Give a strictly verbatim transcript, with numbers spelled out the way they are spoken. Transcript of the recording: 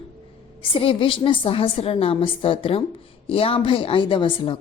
శ్రీ విష్ణు సహస్రనామ స్తోత్రం యాభై ఐదవ శ్లోకం.